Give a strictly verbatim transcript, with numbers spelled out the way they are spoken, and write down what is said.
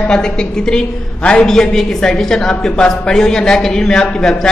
कर सकते हैं कितनी I D F A की साइटेशन आपके पास पड़ी हुई है, लेकिन इनमें आपकी वेबसाइट।